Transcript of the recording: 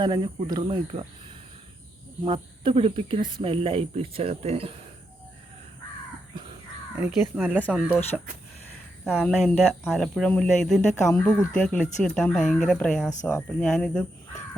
നനഞ്ഞ് കുതിർന്ന് നിൽക്കുക. മത്ത് പിടിപ്പിക്കുന്ന സ്മെല്ലായി പിച്ചകത്തിന്. എനിക്ക് നല്ല സന്തോഷം. കാരണം എന്റെ ആലപ്പുഴ മുല്ല ഇതിന്റെ കമ്പ് കുത്തിയാൽ കിളിച്ച് കിട്ടാൻ ഭയങ്കര പ്രയാസമാണ്. അപ്പം ഞാനിത്